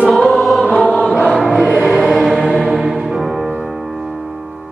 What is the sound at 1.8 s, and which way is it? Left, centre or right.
Music, centre.